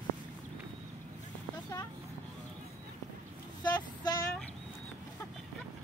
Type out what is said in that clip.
Sasa. Sasa.